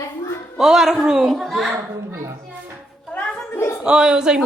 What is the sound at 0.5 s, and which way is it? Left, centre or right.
A woman's voice, centre.